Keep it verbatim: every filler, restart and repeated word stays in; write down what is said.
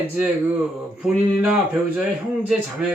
이제 그 본인이나 배우자의 형제 자매.